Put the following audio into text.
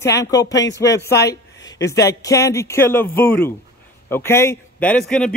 Tamco Paints website is that Candy Killer Voodoo. Okay, that is going to be